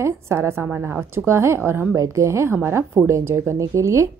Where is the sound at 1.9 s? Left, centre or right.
Right.